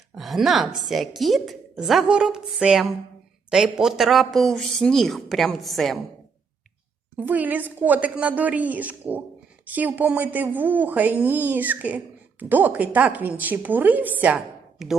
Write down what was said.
Гнався кіт за горобцем та й потрапив в сніг прямцем. Виліз котик на доріжку, сів помити вуха й ніжки. Доки так він чепурився, до